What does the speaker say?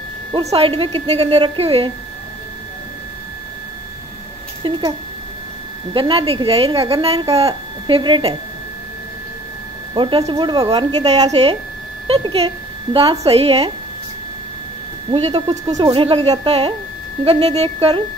और साइड में कितने गन्ने रखे हुए हैं। इनका गन्ना दिख जाए, इनका गन्ना इनका फेवरेट है। और टचवुड भगवान की दया से इनके दांत सही है। मुझे तो कुछ कुछ होने लग जाता है गन्ने देखकर।